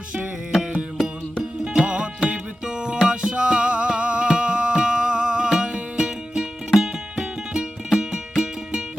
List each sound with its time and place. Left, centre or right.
0.5 s music: centre